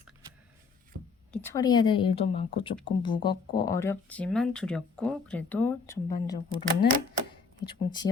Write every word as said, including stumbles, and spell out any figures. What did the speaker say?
처리해야 될 일도 많고 조금 무겁고 어렵지만 두렵고 그래도 전반적으로는 조금 지연.